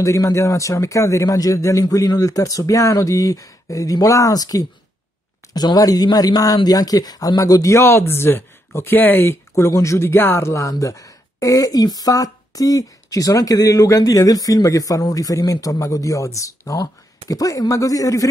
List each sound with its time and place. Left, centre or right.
0.0 s speech: left
7.8 s speech: left
9.7 s speech: left